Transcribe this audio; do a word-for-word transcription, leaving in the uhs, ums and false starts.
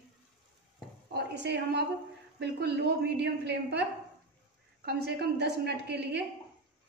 और इसे हम अब बिल्कुल लो मीडियम फ्लेम पर कम से कम दस मिनट के लिए।